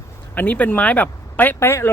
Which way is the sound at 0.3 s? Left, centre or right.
Centre.